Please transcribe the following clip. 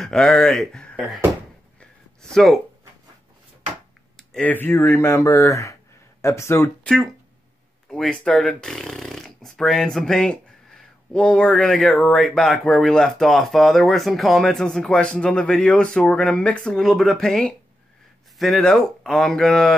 All right. So, if you remember episode 2, we started spraying some paint. Well, we're going to get right back where we left off. There were some comments and some questions on the video, so we're going to mix a little bit of paint, thin it out. I'm going to